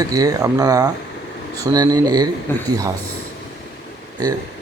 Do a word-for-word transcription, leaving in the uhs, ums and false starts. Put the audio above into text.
থেকে আপনারা শুনে নিন এর ইতিহাস। এ।